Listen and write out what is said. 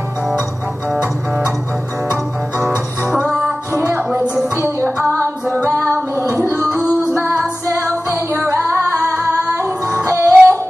Well, I can't wait to feel your arms around me, lose myself in your eyes. Hey.